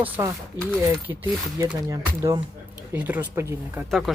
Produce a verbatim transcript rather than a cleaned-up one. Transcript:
І е, кіти під'єднання до гідророзподільника. Також.